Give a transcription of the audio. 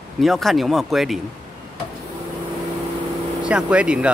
你要看有没有归零，现在归零了。